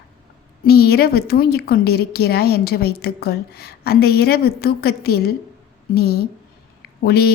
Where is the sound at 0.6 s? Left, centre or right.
Left.